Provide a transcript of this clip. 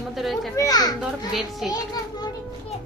মধ্যে রয়েছে একটা সুন্দর বেডশিট।